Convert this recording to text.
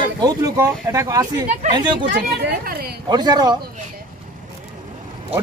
ବହୁତ ଲୋକ ଏଠାକୁ ଆସି ଏନ୍ଜୟ କରୁଛନ୍ତି। ଓଡ଼ିଶାର।